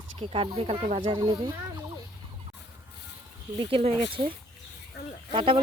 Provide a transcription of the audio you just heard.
আজকে কাটবে, কালকে বাজারে নেবে। বিকেল হয়ে গেছে। টাটা।